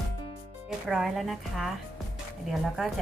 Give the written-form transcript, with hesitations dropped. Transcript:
เรียบร้อยแล้วนะคะ เดี๋ยวเราก็จะ